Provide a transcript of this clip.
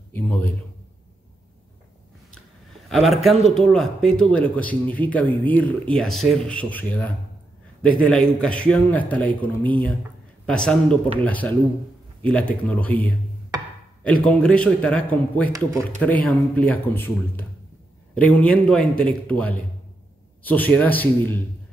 y modelo. Abarcando todos los aspectos de lo que significa vivir y hacer sociedad, desde la educación hasta la economía, pasando por la salud y la tecnología. El Congreso estará compuesto por tres amplias consultas, reuniendo a intelectuales, sociedad civil,